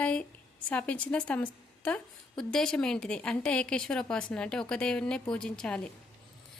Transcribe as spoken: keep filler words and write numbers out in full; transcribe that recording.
స్థాపించిన సంస్థ ఉద్దేశం ఏంటిది అంటే ఏకేశ్వర ఉపాసన, అంటే ఒక దేవుడినే పూజించాలి.